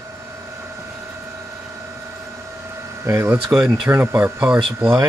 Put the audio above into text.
Alright, let's go ahead and turn up our power supply.